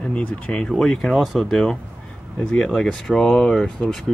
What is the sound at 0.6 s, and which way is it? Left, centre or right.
Speech, centre.